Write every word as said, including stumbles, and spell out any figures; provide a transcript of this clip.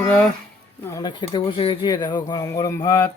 আমরা খেতে বসে গেছি। দেখো গরম গরম ভাত।